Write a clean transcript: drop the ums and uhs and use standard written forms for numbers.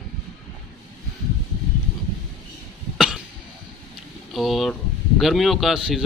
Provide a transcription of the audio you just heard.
और गर्मियों का सीज़न।